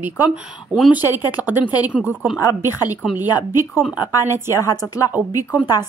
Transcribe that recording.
بكم. والمشاركات القدم ثاني نقول لكم ربي يخليكم ليا، بكم قناتي راها تطلع وبكم.